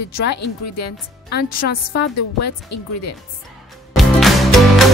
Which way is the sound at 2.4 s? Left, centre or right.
Left.